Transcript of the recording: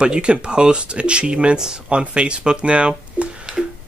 But you can post achievements on Facebook now.